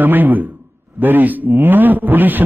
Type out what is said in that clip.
அமைவு. There is no pollution.